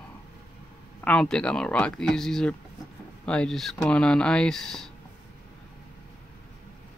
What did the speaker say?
I don't think I'm gonna rock these. These are probably just going on ice.